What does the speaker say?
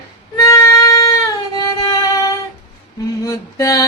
ನಾ, ನಾ, ನಾ, ಮುದ್ದ.